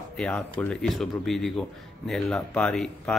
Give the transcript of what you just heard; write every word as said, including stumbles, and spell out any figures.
e alcol isopropilico nella pari, pari.